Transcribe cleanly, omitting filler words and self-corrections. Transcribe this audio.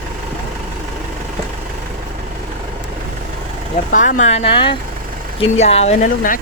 เดี๋ยวป้ามานะ กินยาไว้นะลูกนะ